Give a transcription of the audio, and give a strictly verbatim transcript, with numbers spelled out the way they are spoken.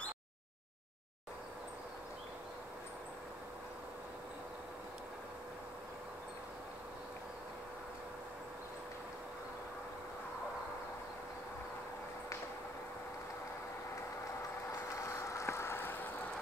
(no speech)